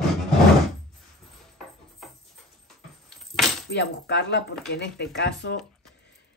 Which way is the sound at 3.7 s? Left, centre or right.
Left.